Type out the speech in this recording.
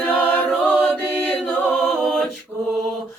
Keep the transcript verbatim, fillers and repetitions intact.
Родиночко.